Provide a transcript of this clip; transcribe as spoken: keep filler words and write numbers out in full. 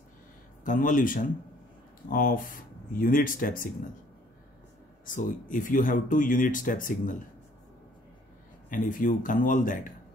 Convolution of unit step signal. So if you have two unit step signal and if you convolve that.